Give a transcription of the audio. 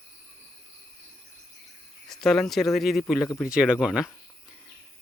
സ്ഥലം ചെറിയ രീതിയിൽ പുല്ലൊക്കെ പിടിച്ച് കിടക്കുവാണ്.